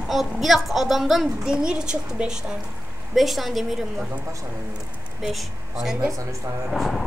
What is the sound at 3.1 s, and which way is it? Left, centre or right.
Speech, centre.